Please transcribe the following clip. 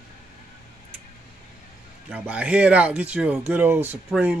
Y'all better head out, get you a good old Supreme